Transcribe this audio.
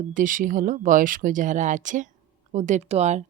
উদ্দেশ্যই হলো বয়স্ক যারা আছে ওদের তো আর।